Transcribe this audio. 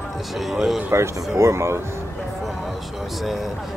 It's a unit. First and foremost. Foremost, you know what I'm saying?